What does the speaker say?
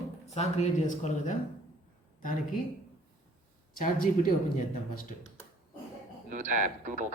Song create చేసుకోవాలి కదా, దానికి ChatGPT open చేద్దాం first. New tab. Google.